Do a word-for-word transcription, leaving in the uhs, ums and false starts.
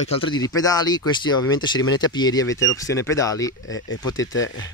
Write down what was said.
Che altro dire, i pedali, questi ovviamente se rimanete a piedi avete l'opzione pedali e, e potete.